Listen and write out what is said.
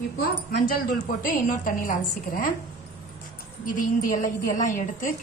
இப்போ மஞ்சள் தூள் போட்டு இன்னொரு தண்ணியில் அலசிக்கிறேன். இது எல்லாம் எடுத்து.